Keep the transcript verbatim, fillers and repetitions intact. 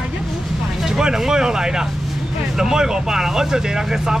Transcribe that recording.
一尾两尾予来啦，两尾五百啦，我做一个人去三。